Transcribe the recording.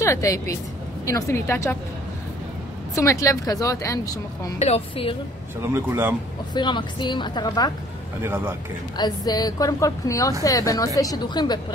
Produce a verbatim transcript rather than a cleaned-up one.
של הטייפית. הנה עושים לי touch-up. תשומת לב כזאת אין בשום מקום. לאופיר. שלום לכולם. אופיר המקסים, אתה רווק? אני רווק, כן. אז קודם כל פניות בנושא שידוכים.